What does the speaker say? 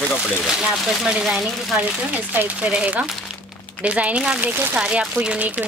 का पड़ेगा। मैं आपको इसमें डिजाइनिंग दिखा देती हूँ, इस टाइप से रहेगा। डिजाइनिंग आप देखिए सारे आपको यूनिक।